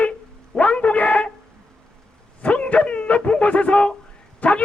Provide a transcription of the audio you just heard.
왕국의 성전 높은 곳에서 자기.